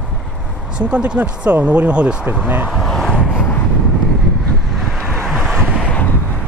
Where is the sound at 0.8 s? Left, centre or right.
Right.